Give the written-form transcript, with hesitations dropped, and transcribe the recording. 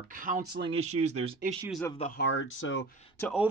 Counseling issues, there's issues of the heart. So to